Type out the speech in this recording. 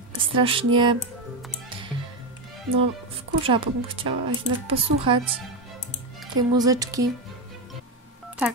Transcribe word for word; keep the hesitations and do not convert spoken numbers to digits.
Strasznie no wkurza, bo bym chciała jednak posłuchać tej muzyczki. Tak.